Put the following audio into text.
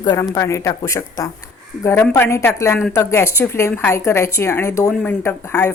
गरम पाणी टाकू शकता. गरम पाणी टाकल्यानंतर गॅसची फ्लेम हाय करायची आणि 2 मिनटं हाय.